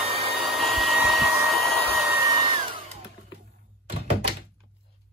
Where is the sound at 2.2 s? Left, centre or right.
Centre.